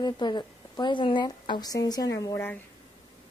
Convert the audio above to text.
Puede tener ausencia laboral.